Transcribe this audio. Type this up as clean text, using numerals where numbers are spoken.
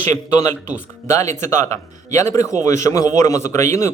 Дональд Туск. Далі цитата. "Я не приховую, що ми говоримо з Україною.